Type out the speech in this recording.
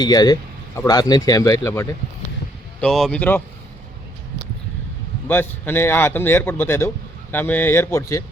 ગયા છે, આપણા હાથ નથી આંબ્યા એટલા માટે. તો મિત્રો બસ, અને આ તમને એરપોર્ટ બતાવી દઉં. સામે એરપોર્ટ છે.